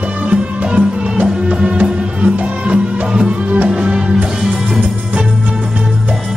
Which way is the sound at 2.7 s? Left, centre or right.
Right.